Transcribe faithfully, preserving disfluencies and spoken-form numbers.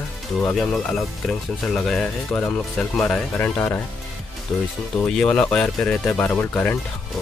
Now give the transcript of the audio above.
तो अभी हम लोग अलग क्रैंक सेंसर लगाया है। उसके बाद हम लोग सेल्फ मारा है, करंट आ रहा है। तो इसमें तो ये वाला वायर पे रहता है बारह वोल्ट करंट।